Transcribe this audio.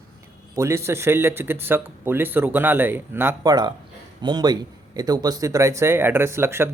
Police शल्य चिकित्सक, police रुग्णालय, नागपाडा, मुंबई येथे उपस्थित राहायचं आहे. ॲड्रेस लक्षात.